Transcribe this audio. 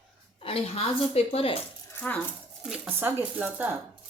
आणि हा जो पेपर आहे हा मी असा घेतला होता.